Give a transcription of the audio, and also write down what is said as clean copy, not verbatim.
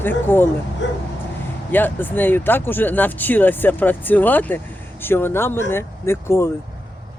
Не коле. Я з нею так уже навчилася працювати, що вона мене не коле.